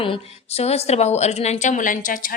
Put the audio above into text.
सहस्त्रबाहू अर्जुनाच्या मुलांच्या.